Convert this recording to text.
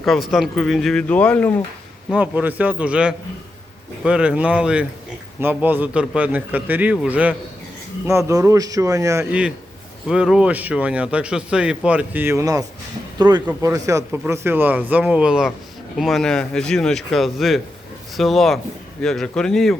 В станку в індивідуальному, ну а поросят вже перегнали на базу торпедних катерів, вже на дорощування і вирощування. Так що з цієї партії у нас тройку поросят попросила, замовила у мене жіночка з села, як же, Корніївка.